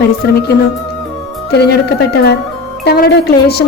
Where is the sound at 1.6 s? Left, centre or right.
Left.